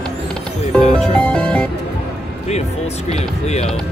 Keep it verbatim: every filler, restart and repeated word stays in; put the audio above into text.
Cleopatra. We need a full screen of Cleo.